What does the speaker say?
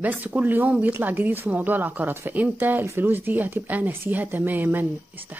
بس كل يوم بيطلع جديد في موضوع العقارات، فانت الفلوس دي هتبقى ناسيها تماما.